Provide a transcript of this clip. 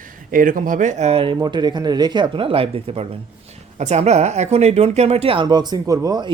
এরকমভাবে রিমোটের এখানে রেখে আপনারা লাইভ দেখতে পারবেন। আচ্ছা, আমরা এখন এই ড্রোন ক্যামেরাটি আনবক্সিং করব।